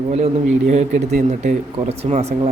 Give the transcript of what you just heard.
ഇതുപോലെ ഒന്ന് വീഡിയോ ഒക്കെ എടുത്ത് നിന്നിട്ട് കുറച്ച് മാസങ്ങളായി.